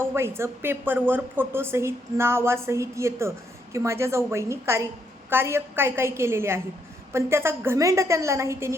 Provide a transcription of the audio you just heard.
जाऊबाईचं पेपरवर फोटोसहित नावासहित येतं की माझ्या जाऊबाईंनी कार्य कार्य काय काय केलेले आहेत, पण त्याचा घमेंड त्यांना नाही. त्यांनी.